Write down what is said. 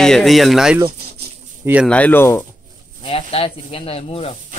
Y el Nailo. Y el Nailo. Allá está sirviendo de muro.